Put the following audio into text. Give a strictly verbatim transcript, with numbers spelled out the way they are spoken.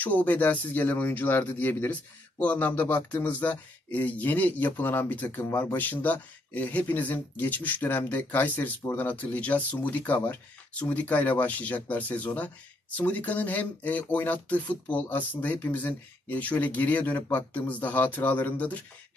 Çoğu bedelsiz gelen oyunculardı diyebiliriz. Bu anlamda baktığımızda e, yeni yapılanan bir takım var. Başında e, hepinizin geçmiş dönemde Kayserispor'dan hatırlayacağı Sumudica var. Sumudica ile başlayacaklar sezona. Sumudica'nın hem e, oynattığı futbol aslında hepimizin e, şöyle geriye dönüp baktığımızda hatıralarındadır.